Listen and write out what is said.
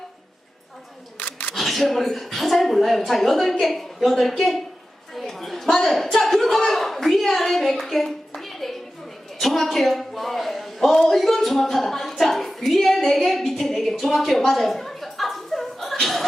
아, 잘 모르, 다 잘 몰라요. 자, 8개, 8개. 맞아요. 자, 그렇다면 위에 아래 몇 개? 위에 4개, 밑에 4개. 정확해요. 이건 정확하다. 자, 위에 4개, 밑에 4개. 정확해요. 맞아요. 아, 진짜요?